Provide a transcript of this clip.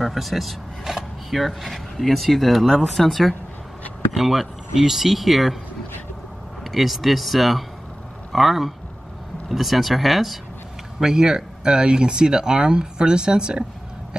Purposes. Here you can see the level sensor, and what you see here is this arm that the sensor has. Right here you can see the arm for the sensor.